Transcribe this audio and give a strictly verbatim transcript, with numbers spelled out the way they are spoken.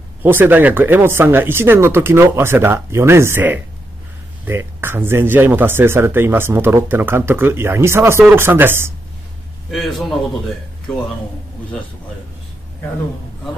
法政大学江本さんがいちねんの時の早稲田よねん生で完全試合も達成されています元ロッテの監督八木沢総六さんです。えー、そんなことで今日はあのお忙しいところありがとうございます。いや、どうも。あの。